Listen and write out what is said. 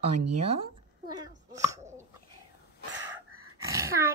아니요.